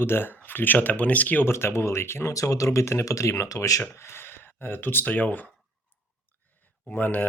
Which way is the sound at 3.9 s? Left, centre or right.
Left.